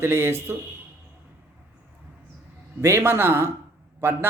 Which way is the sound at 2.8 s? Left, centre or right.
Right.